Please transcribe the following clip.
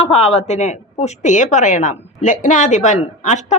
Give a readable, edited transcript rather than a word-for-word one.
ഭാവത്തിന് പുഷ്ടിയെ പറയണം. ലഗ്നാധിപൻ.